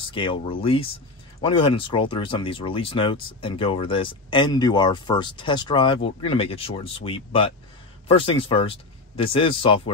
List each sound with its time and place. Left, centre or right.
0.0 s speech: centre